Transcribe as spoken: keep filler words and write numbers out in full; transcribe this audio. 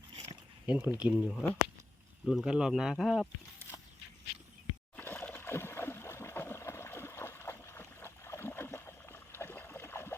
เห็นเพิ่นกินอยู่เอ้า ลุ้นกันรอบหน้าครับ